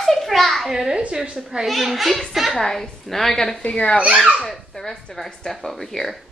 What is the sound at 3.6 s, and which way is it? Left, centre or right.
Speech, left.